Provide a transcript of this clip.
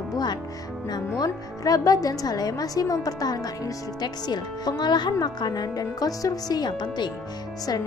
Namun, Rabat dan Salé masih mempertahankan industri tekstil, pengolahan makanan, dan konstruksi yang penting. Selain